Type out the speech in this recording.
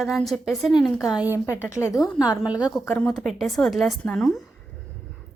కదా అని చెప్పేసి నేను ఇంకా ఏం పెట్టట్లేదు, నార్మల్గా కుక్కర్ మూత పెట్టేసి వదిలేస్తున్నాను.